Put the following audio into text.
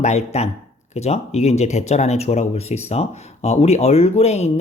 말단. 그죠? 이게 이제 that절 안에 주어라고 볼 수 있어. 우리 얼굴에 있는